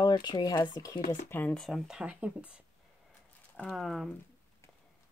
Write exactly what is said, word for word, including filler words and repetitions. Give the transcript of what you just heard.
Dollar Tree has the cutest pens sometimes. Um,